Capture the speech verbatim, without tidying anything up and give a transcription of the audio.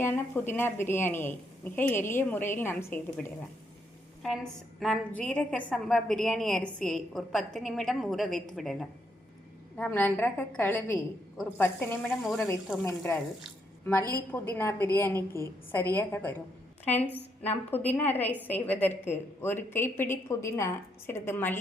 புதினா பிரியாணியை மிக எளிய முறையில் நாம் செய்து விடலாம். ஃப்ரெண்ட்ஸ், நாம் ஜீரக சம்பா பிரியாணி அரிசியை ஒரு பத்து நிமிடம் ஊற வைத்து விடலாம். நாம் நன்றாக கழுவி ஒரு பத்து நிமிடம் ஊற வைத்தோம் என்றால் மல்லி புதினா பிரியாணிக்கு சரியாக வரும். ஃப்ரெண்ட்ஸ், நாம் புதினா ரைஸ் செய்வதற்கு ஒரு கைப்பிடி புதினா, சிறிது மல்லி.